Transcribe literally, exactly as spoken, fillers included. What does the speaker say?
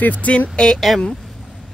fifteen A M.